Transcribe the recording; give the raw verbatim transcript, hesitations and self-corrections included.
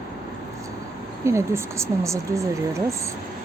Yine düz kısmımızı düz örüyoruz.